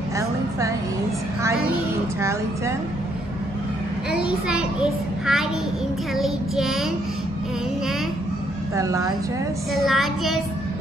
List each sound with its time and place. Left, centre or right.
4.1 s a child's voice: centre
6.1 s child singing: centre
8.7 s speech: centre
9.8 s child singing: centre